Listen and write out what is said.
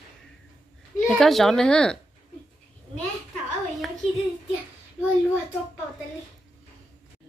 Thì có rõ nữa hả? Nè, thảo ở nhau khi đi luôn luôn cho bảo tali.